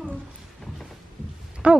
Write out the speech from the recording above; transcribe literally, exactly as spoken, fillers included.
Oh.